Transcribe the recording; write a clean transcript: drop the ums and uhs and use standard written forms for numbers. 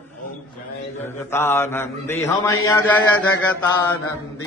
जगतानंदी हो मैया जय जगतानंदी।